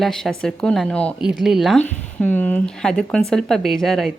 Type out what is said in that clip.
ಶಾಸ್ತ್ರಕ್ಕೂ ನಾನು ಇರಲಿಲ್ಲ. ಅದಕ್ಕೊಂದು ಸ್ವಲ್ಪ ಬೇಜಾರಾಯಿತು.